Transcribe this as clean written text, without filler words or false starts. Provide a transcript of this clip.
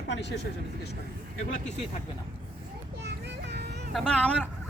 পানি শেষ হয়ে যাবে, জিজ্ঞেস করেন, এগুলো কিছুই থাকবে না। তারপর আমার।